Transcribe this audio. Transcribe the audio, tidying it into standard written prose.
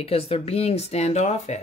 Because they're being standoffish.